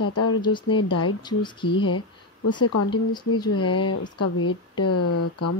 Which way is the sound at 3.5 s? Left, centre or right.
Left.